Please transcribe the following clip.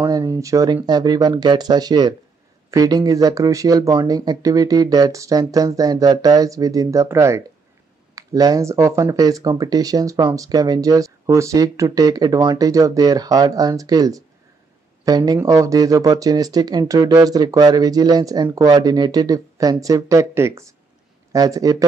And ensuring everyone gets a share. Feeding is a crucial bonding activity that strengthens the ties within the pride. Lions often face competitions from scavengers who seek to take advantage of their hard-earned skills. Fending off these opportunistic intruders require vigilance and coordinated defensive tactics. As apex